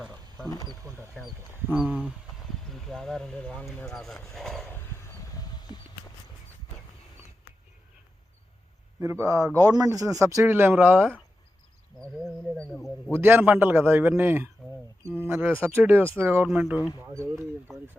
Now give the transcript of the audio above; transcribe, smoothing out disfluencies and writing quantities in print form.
పంట పెట్టుకుంటారు చేలకి. దీనికి ఆధారం లేదు, వానల మీద ఆధారం. మీరు గవర్నమెంట్ సబ్సిడీలు ఏమి రావా? మాకేం లేదండి ఇంతవరకు. ఉద్యాన పంటలు కదా ఇవన్నీ. మరి సబ్సిడీ వస్తుంది గవర్నమెంట్. మాకెవరు ఇంతవరకు.